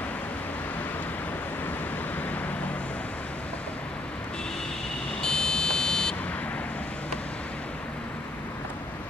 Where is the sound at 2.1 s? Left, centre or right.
Left.